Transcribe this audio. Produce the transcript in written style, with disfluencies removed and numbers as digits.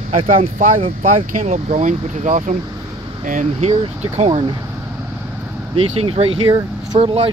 I found five of five cantaloupe growing, which is awesome. And here's the corn. These things right here, fertilized.